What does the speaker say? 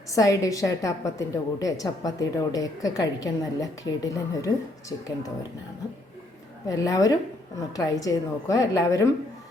Side ഡിഷായിട്ട് അപ്പത്തിന്റെ കൂടെ ചപ്പാത്തിയുടെ കൂടെയൊക്കെ കഴിക്കാൻ നല്ല കിടിലനൊരു ചിക്കൻ തോരനാണ്. അപ്പോൾ എല്ലാവരും ഒന്ന് ട്രൈ ചെയ്ത് നോക്കുക. എല്ലാവരും.